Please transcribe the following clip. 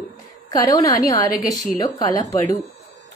కరోనాని ఆరోగ్యశ్రీలో కలపడు.